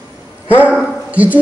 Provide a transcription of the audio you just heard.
হ্যাঁ, কিছু।